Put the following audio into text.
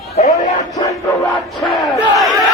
Action to action.